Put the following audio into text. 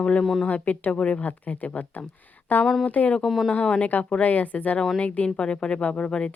হলে মনে হয় পেটটা ভরে ভাত খাইতে পারতাম। তা আমার মতো এরকম মনে হয় অনেক আপুরাই আছে যারা অনেক দিন পরে পরে বাবার বাড়ি।